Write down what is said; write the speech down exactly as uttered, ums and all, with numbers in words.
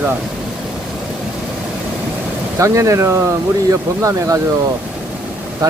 작년에는 물이 범람해가지고.